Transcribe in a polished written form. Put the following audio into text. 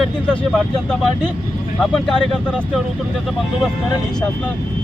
भेटतील तसे भारतीय जनता पार्टी आपण कार्यकर्ता रस्त्यावर उतरून त्याचा बंदोबस्त करेल. ही शासना.